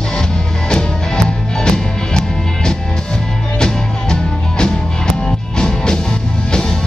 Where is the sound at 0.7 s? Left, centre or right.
Centre.